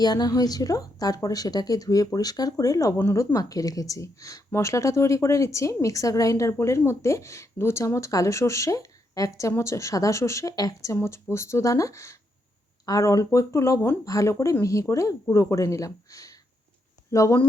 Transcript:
আনা হয়েছিল, তারপরে সেটাকে ধুয়ে পরিষ্কার করে লবণ হলুদ মাখিয়ে রেখেছি। মশলাটা তৈরি করে নিচ্ছি। মিক্সার গ্রাইন্ডার বোলের মধ্যে 2 চামচ কালো সর্ষে, 1 চামচ সাদা সর্ষে, 1 চামচ পোস্ত দানা আর অল্প একটু লবণ ভালো করে মিহি করে গুঁড়ো করে নিলাম। লবণ।